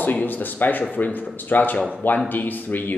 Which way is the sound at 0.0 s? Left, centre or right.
Left.